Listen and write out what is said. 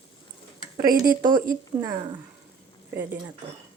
Ready to eat na. Pwede na to.